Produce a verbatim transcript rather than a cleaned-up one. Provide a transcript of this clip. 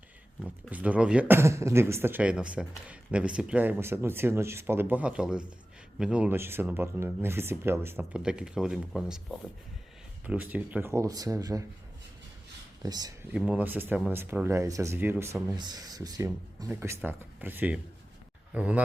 От, здоров'я не вистачає на все. Не висипляємося. Ну, ці ночі спали багато, але минулої ночі сильно багато не, не висиплялись, там по декілька годин буквально спали. Плюс ті- той холод, це вже десь імунна система не справляється з вірусами, з усім. Якось так. Працюємо. В нас.